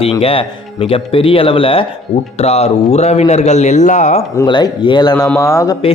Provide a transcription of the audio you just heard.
மிகப்பெரிய அளவில் உற்றார் உறவினர்கள் எல்லாம் உங்களை ஏளனமாக.